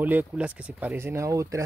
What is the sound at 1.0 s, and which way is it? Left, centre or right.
Speech, right.